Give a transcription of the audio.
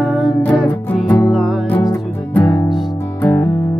Connecting lines to the next.